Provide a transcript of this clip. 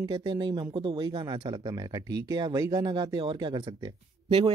कहते हैं नहीं हमको तो वही गाना अच्छा लगता है। मैंने कहा ठीक है यार, वही गाना गाते हैं और क्या कर सकते हैं। देखो।